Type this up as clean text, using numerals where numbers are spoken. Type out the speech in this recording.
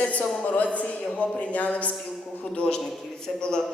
У 1957 році його прийняли в спілку художників. І це було.